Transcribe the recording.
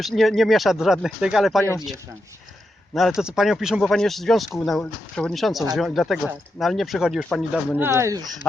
Nie miesza do żadnych tych, ale panią. Nie mieszam. No ale to co panią piszą, bo pani jest w związku przewodniczącą, Tak, dlatego. Tak. No ale nie przychodzi już pani dawno nie było. A już.